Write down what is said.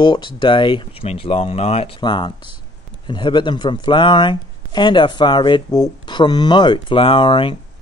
Short day, which means long night, plants. Inhibit them from flowering, and our FarRed will promote flowering.